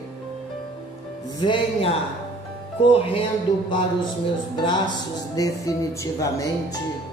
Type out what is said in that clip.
Venha correndo para os meus braços definitivamente.